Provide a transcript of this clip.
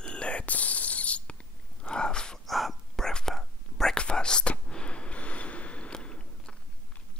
Let's have a breakfast.